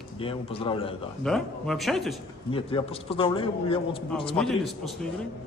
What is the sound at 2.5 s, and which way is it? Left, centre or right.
Speech, centre.